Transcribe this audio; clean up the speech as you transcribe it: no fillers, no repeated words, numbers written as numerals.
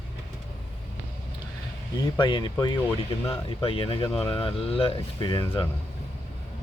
ഈ പയ്യൻ ഇപ്പോൾ ഈ ഓടിക്കുന്ന ഈ പയ്യനൊക്കെ എന്ന് പറഞ്ഞാൽ നല്ല എക്സ്പീരിയൻസ് ആണ്.